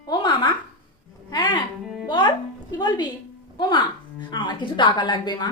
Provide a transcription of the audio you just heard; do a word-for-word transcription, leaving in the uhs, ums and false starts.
ও মামা, হ্যাঁ বল, কি বলবি? ও মা, আমার কিছু টাকা লাগবে মা।